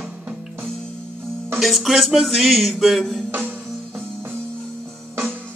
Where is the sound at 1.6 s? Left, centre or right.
Centre.